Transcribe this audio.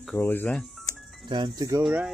Cool is that? Time to go ride.